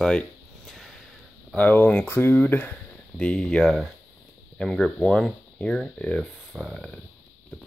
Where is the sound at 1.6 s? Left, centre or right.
Left.